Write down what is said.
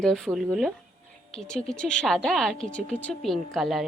ফুলগুলো কিছু কিছু সাদা আর কিছু কিছু পিঙ্ক কালার।